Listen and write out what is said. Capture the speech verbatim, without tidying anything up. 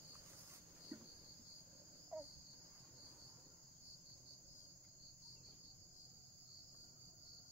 (no speech)